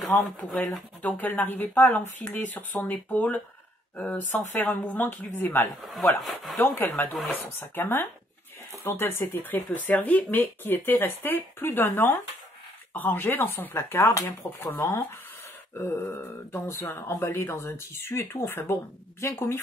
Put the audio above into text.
Grande pour elle, donc elle n'arrivait pas à l'enfiler sur son épaule sans faire un mouvement qui lui faisait mal. Voilà, donc elle m'a donné son sac à main, dont elle s'était très peu servie, mais qui était resté plus d'un an rangé dans son placard, bien proprement, emballé dans un tissu et tout, enfin bon, bien comme il